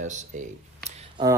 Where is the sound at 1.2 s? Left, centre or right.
Centre.